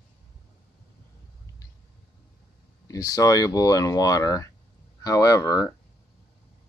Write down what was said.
Is soluble in water. However,